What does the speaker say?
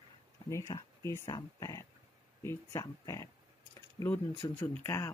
อันนี้ค่ะ ปี38ปี38รุ่น009